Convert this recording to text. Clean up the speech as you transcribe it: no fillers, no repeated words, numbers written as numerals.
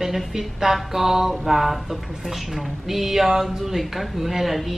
Benefit That Girl và The Professional. Đi du lịch các thứ hay là đi.